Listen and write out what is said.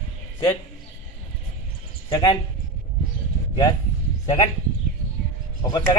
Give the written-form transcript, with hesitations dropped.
Sit. Second. Yes. Second. Over second.